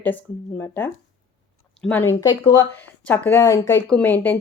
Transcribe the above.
పెట్టేసుకున్నాను అనమాట. మనం ఇంకా ఎక్కువ చక్కగా ఇంకా ఎక్కువ మెయింటైన్.